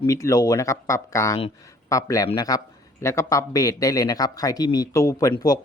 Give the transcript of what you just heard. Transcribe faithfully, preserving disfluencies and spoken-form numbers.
Mid low นะครับ ปรับกลาง ปรับแหลมนะครับ แล้วก็ปรับเบสได้เลยนะครับ ใครที่มีตู้เป็นพวก